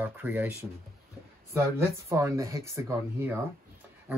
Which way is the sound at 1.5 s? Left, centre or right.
Centre.